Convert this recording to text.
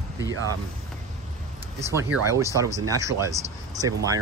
This one here, I always thought it was a naturalized Sabal minor.